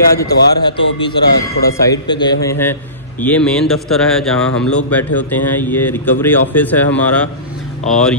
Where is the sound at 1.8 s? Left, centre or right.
Centre.